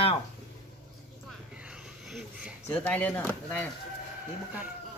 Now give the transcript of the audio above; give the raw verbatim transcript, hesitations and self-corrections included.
Giơ tay lên nào, giơ tay này. Đi bốc cát.